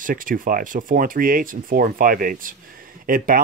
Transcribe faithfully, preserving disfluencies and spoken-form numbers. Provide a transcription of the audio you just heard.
six two five. So four and three eighths and four and five eighths. It balances.